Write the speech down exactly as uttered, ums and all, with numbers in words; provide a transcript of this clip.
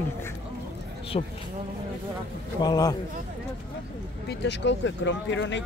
Super. Hvala. Pitaš koliko je krompir, onaj.